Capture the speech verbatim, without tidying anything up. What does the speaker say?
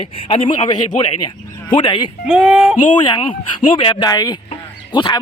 อันนี้มึงเอาไปเห็นผู้ใดเนี่ย ผู้ใด หมู หมูหยังหมูแบบใด กูถาม